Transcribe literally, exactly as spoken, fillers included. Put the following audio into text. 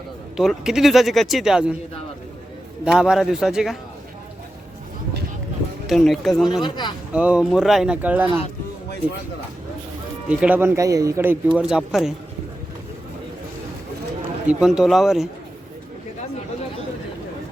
तो किती दिवसाची कच्ची ते अजून? दहा बारा दिवसाची का? तर एकच नंबर आहे. हो, मुर्रा आहे ना, कळला ना. इक- इकडं पण काही आहे. इकडे प्युअर जाफर आहे, ती पण तोलावर आहे.